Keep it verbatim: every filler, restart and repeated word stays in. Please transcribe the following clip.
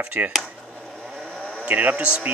Have to get it up to speed.